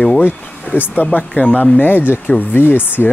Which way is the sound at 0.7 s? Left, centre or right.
Left.